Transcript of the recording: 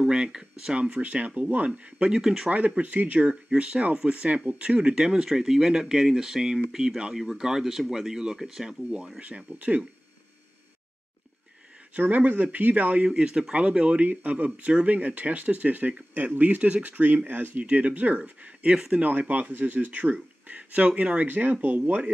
Rank sum for sample 1, but you can try the procedure yourself with sample 2 to demonstrate that you end up getting the same p-value regardless of whether you look at sample 1 or sample 2. So remember that the p-value is the probability of observing a test statistic at least as extreme as you did observe, if the null hypothesis is true. So in our example, what